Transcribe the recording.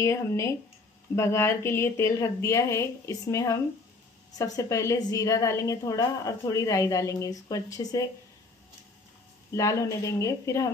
ये हमने बघार के लिए तेल रख दिया है। इसमें हम सबसे पहले ज़ीरा डालेंगे थोड़ा और थोड़ी राई डालेंगे। इसको अच्छे से लाल होने देंगे। फिर हम।